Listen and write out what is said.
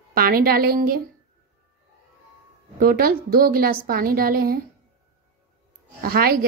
पानी डालेंगे। टोटल 2 गिलास पानी डाले हैं। हाई।